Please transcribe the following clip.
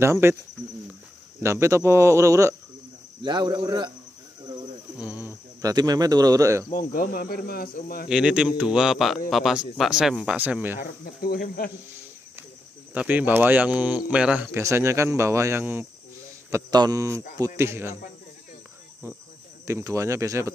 Dampit. Dampit apa ura-ura? Lah ura-ura. Berarti Memet ura-ura ya? Monggo mampir Mas, omah. Ini tim 2 Pak Sem ya. Arep metu Mas. Tapi bawa yang merah, biasanya kan bawa yang beton putih kan. Tim 2-nya biasanya.